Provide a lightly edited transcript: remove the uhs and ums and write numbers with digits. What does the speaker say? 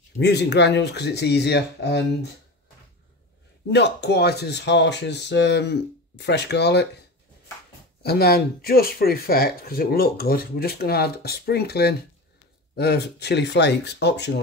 I'm using granules because it's easier and not quite as harsh as fresh garlic. And then just for effect, because it will look good, we're just going to add a sprinkling of chilli flakes, optional.